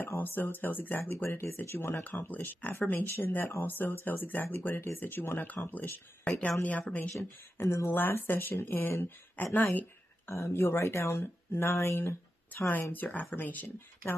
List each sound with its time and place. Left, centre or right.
0.2 s speech: left
2.1 s speech: left
6.2 s speech: centre
6.6 s speech: left
7.6 s speech: left
7.9 s speech: left
10.2 s speech: left